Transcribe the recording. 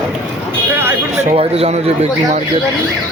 সবাই তো জানো যে বেকরি মার্কেট।